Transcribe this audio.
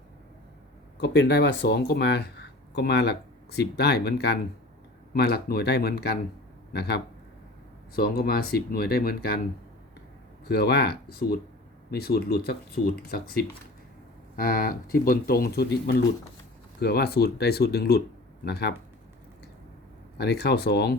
ก็เป็นได้ว่า 2 ก็มาหลัก 10 ได้เหมือนกัน มาหลักหน่วยได้เหมือนกันนะครับ 2 ก็มา 10 หน่วยได้เหมือนกัน เผื่อว่าสูตรมีสูตรหลุดสักสูตรหลัก10ที่บนตรงชุดนี้มันหลุด เผื่อว่าสูตรใดสูตรหนึ่งหลุดนะครับ อันนี้เข้า 2